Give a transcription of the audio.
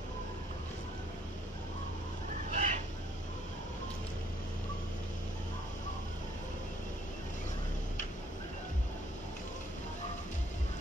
(no speech)